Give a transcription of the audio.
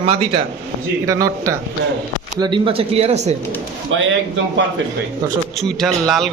মাদিটা, এটা নটটা। হ্যাঁ। এগুলো ডিম বাচ্চা ক্লিয়ার আছে? ভাই, একদম পারফেক্ট ভাই। দর্শক, চুইঠাল লাল।